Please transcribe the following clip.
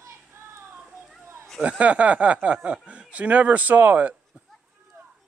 She never saw it.